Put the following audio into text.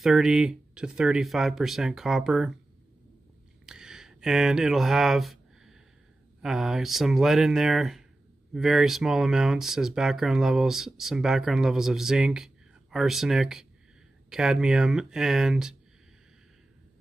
30 to 35% copper, and it'll have some lead in there, very small amounts as background levels, some background levels of zinc, arsenic, cadmium, and